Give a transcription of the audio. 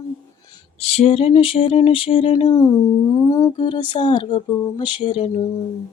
శరణు శరణు శరణు గురు సార్వభౌమ శరణు.